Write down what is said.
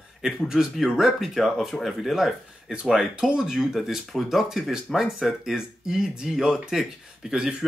It would just be a replica of your everyday life. It's what I told you, that this productivist mindset is idiotic. Because if you